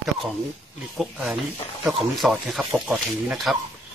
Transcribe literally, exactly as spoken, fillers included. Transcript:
เจ้าของรีโกเอ่อเจ้าของรีสอร์ทนะครับกกอกแห่งนี้นะครับ